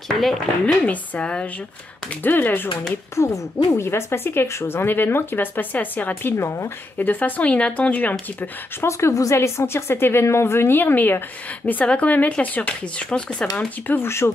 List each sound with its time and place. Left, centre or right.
0.2 s speech: centre
0.8 s speech: left
2.2 s speech: left
3.2 s speech: left
6.3 s speech: left
7.0 s speech: left
8.8 s speech: left
11.8 s speech: centre
13.8 s speech: left